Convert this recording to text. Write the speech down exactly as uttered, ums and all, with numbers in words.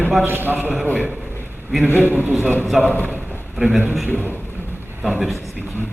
Бачиш нашого героя. Він виконав ту заповідь, прийме душу його там, де всі святі.